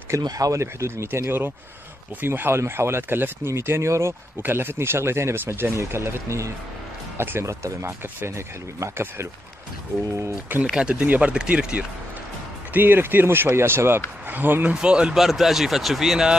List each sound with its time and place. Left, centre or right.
0.3 s speech: right
1.0 s speech: right
3.5 s speech: right
4.4 s speech: right
7.2 s speech: right
8.9 s speech: right
10.5 s speech: right
12.7 s speech: right
14.7 s speech: centre
15.1 s a man's voice: centre